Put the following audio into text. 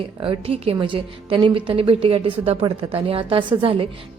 ठीक आहे, म्हणजे त्या निमित्ताने भेटीगाठी सुद्धा पडतात. आणि आता असं झालंय.